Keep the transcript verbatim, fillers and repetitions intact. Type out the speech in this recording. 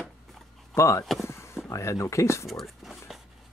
But I had no case for it.